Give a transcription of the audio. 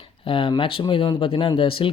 Maximum இது வந்து பார்த்திங்கன்னா இந்த சில்க்.